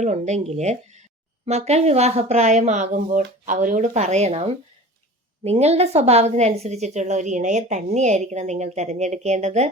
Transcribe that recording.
ഉണ്ടെങ്കിൽ മക്കൾ വിവാഹപ്രായമാകുമ്പോൾ അവരോട് പറയണം, നിങ്ങളുടെ സ്വഭാവത്തിനനുസരിച്ചിട്ടുള്ള ഒരു ഇണയെ തന്നെയായിരിക്കണം നിങ്ങൾ തിരഞ്ഞെടുക്കേണ്ടത്.